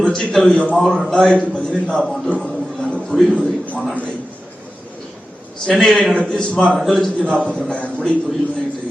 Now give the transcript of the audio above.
புரட்சித் தலைவி அம்மாவர் 2015ஆம் ஆண்டு முதன் முதலாக தொழில் முதலீட்டு மாநாட்டை சென்னையிலே நடத்தி சுமார் 2,42,000 கோடி தொழில் முதலீட்டு.